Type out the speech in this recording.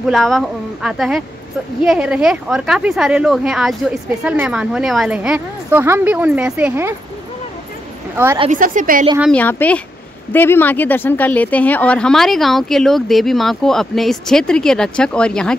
बुलावा आता है। तो ये रहे और काफ़ी सारे लोग हैं आज जो स्पेशल मेहमान होने वाले हैं, तो हम भी उनमें से हैं। और अभी सबसे पहले हम यहाँ पे देवी माँ के दर्शन कर लेते हैं। और हमारे गांव के लोग देवी माँ को अपने इस क्षेत्र के रक्षक और यहाँ।